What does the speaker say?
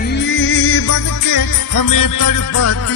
बन के हमें तड़पाती।